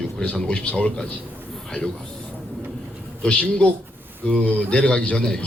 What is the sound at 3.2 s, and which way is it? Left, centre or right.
Speech, left.